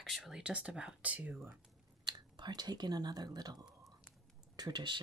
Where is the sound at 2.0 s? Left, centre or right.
Right.